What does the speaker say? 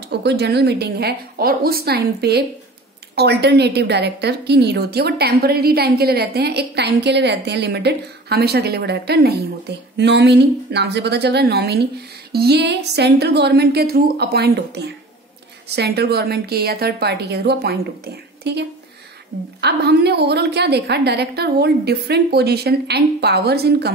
कोई general meeting है और उस टाइम पे ऑल्टरनेटिव डायरेक्टर की नीड होती है, वो टेम्पररी टाइम के लिए रहते हैं, एक टाइम के लिए रहते हैं लिमिटेड, हमेशा के लिए वो डायरेक्टर नहीं होते। नॉमिनी, नाम से पता चल रहा है नॉमिनी, ये सेंट्रल गवर्नमेंट के थ्रू अपॉइंट होते हैं, सेंट्रल गवर्नमेंट के या थर्ड पार्टी के थ्रू अपॉइंट होते हैं, ठीक है। अब हमने ओवरऑल क्या देखा, director hold different position and powers in.